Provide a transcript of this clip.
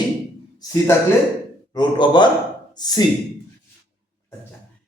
C থাকলে root over C. আচ্ছা।